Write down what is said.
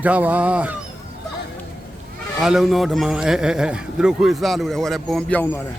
ထားပါအားလုံးသောဓမ္မအဲအဲအဲသူတို့ခွေစလို့တယ်ဟိုကလည်းပုံပြောင်းသွားတယ်။